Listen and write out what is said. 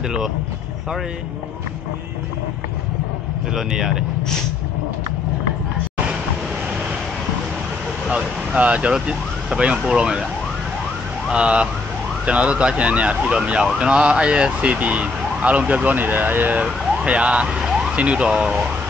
ဒီလို sorry ဒီလိုနေရတယ်ဟုတ်အာကျွန်တော်တို့စပိန်ကိုပို့တော့မယ်ဗျ။အာကျွန်တော်တို့သွားချင်တဲ့နေရာထိတော့မရဘူး။ကျွန်တော်အဲ့ရဲ့ CD အားလုံးပြောပြောနေတယ်အဲ့ရဲ့ဖရာစင်းတုတော်။